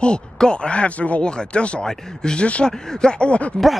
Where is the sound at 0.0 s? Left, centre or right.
Centre.